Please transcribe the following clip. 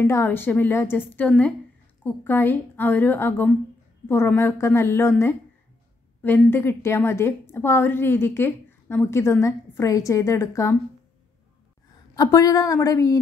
ആവശ്യമില്ല. ജസ്റ്റ് ഒന്ന് കുക്കായി ആ ഒരു അകം പുറമൊക്കെ നല്ല ഒന്ന് വെന്ത് കിട്ടിയാൽ മതി. അപ്പോൾ ആ ഒരു രീതിക്ക് നമുക്കിതൊന്ന് ഫ്രൈ ചെയ്തെടുക്കാം. അപ്പോഴിതാ നമ്മുടെ മീൻ.